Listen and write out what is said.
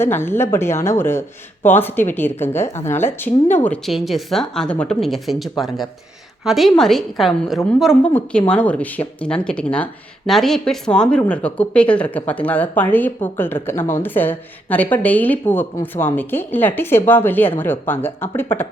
நல்லபடியான ஒரு பாசிட்டிவிட்டி இருக்குங்க. அதனால் சின்ன ஒரு சேஞ்சஸ் தான், அதை மட்டும் நீங்கள் செஞ்சு பாருங்கள். அதே மாதிரி ரொம்ப ரொம்ப முக்கியமான ஒரு விஷயம் என்னன்னு கேட்டிங்கன்னா, நிறைய பேர் சுவாமி ரூமில் இருக்க குப்பைகள் இருக்குது பார்த்தீங்களா, அதாவது பழைய பூக்கள் இருக்குது. நம்ம வந்து நிறைய பேர் டெய்லி பூ வைப்போம் சுவாமிக்கு, இல்லாட்டி செவ்வாய் வெள்ளி அது மாதிரி வைப்பாங்க. அப்படிப்பட்ட